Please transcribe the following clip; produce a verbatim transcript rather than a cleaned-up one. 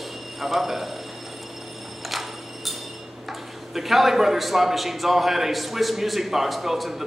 How about that? The Kelly Brothers slot machines all had a Swiss music box built into the